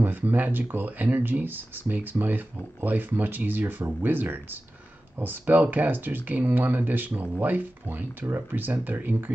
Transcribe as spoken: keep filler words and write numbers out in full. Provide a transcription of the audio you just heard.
With magical energies. This makes my life much easier for wizards. All spellcasters gain one additional life point to represent their increased